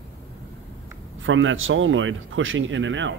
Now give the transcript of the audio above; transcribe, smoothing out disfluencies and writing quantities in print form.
from that solenoid pushing in and out.